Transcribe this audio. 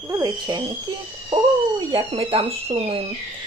Величенькі. О, як ми там шумим.